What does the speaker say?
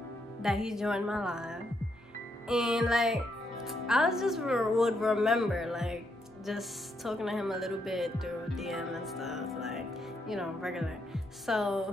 That he joined my live. And like, I was just would remember like just talking to him a little bit through DM and stuff, like, you know, regular. So.